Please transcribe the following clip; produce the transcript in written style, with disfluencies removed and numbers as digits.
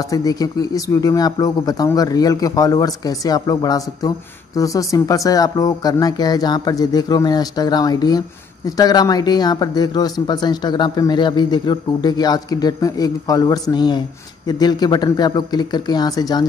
तक देखें कि इस वीडियो में आप लोगों को बताऊंगा रियल के फॉलोअर्स कैसे आप लोग बढ़ा सकते हो। तो दोस्तों सिंपल से आप लोगों को करना क्या है, जहाँ पर जो देख रहे हो मेरा इंस्टाग्राम आईडी है, इंस्टाग्राम आईडी यहाँ पर देख रहे हो। सिंपल सा इंस्टाग्राम पे मेरे अभी देख रहे हो टुडे की आज की डेट में एक भी फॉलोअर्स नहीं है। ये दिल के बटन पे आप लोग क्लिक करके यहाँ से जान।